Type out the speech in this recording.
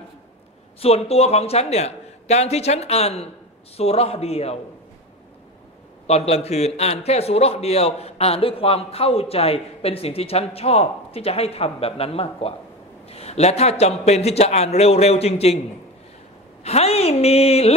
ส่วนตัวของฉันเนี่ยการที่ฉันอ่านซูเราะห์เดียว ตอนกลางคืนอ่านแค่ซูเราะห์เดียวอ่านด้วยความเข้าใจเป็นสิ่งที่ฉันชอบที่จะให้ทำแบบนั้นมากกว่า และถ้าจำเป็นที่จะอ่านเร็วๆจริงๆให้มี